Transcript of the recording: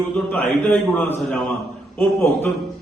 توں ڈھائی ڈھائی گنا سزاواں اوہ بھگتن۔